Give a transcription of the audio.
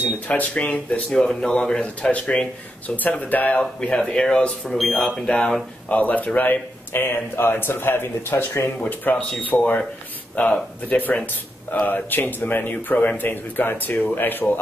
The touchscreen. This new oven no longer has a touchscreen. So instead of the dial, we have the arrows for moving up and down, left to right. And instead of having the touchscreen, which prompts you for the different change of the menu, program things, we've gone to actual